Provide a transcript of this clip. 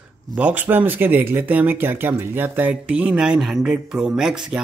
Box पे हम इसके देख लेते हैं हमें क्या क्या मिल जाता है। T900 Pro Max। यहाँ।